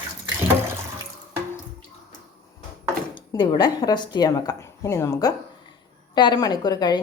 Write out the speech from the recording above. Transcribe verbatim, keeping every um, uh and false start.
ഇതിവിടെ റെസ്റ്റ് ചെയ്യാൻ വെക്കാം. ഇനി നമുക്ക് ഒരു അരമണിക്കൂർ കഴിഞ്ഞ്.